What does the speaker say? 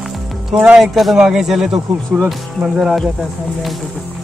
थोड़ा एक कदम आगे चले तो खूबसूरत मंजर आ जाता है सामने।